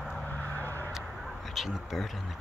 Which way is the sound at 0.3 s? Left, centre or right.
Left.